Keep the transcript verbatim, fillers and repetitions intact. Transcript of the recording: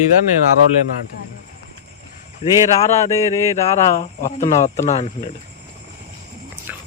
ఇదా నేను అరవలేనా అంటున్నాడు. రే రారా, రే రే రారా, వస్తున్నా వస్తున్నా అంటున్నాడు.